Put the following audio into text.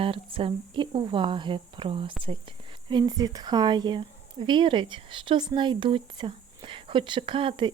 Серцем і уваги просить. Він зітхає, вірить, що знайдуться, хоч чекати.